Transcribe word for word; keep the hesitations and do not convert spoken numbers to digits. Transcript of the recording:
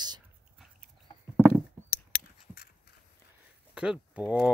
Good boy.